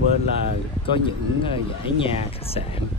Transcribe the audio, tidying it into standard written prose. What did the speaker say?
Bên là có những dãy nhà khách sạn.